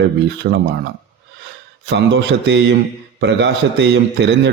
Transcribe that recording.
വീക്ഷണമാണ്. സന്തോഷത്തെയും പ്രകാശത്തെയും.